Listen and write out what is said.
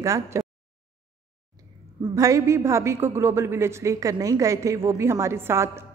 जब भाई भी भाभी को ग्लोबल विलेज लेकर नहीं गए थे, वो भी हमारे साथ।